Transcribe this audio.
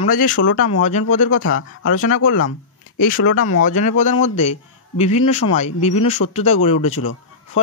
আমরা যে 16টা মহাজনপদের কথা আলোচনা করলাম, এই 16টা মহাজনপদের মধ্যে বিভিন্ন সময় বিভিন্ন শত্রুতা গড়ে উঠেছিল।